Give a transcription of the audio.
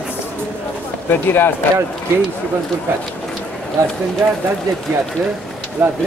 Clădirea asta, alt chei și vă încurcați. La stânga dați de piață, la dreapta.